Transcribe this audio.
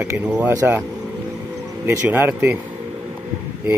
Que no vas a lesionarte.